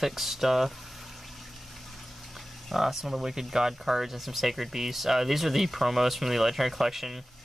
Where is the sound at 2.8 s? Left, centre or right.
Centre.